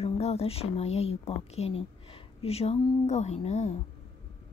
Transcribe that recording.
Zoo nkauj tab sis mas yog yus pom kiag nws zoo nkauj heev na.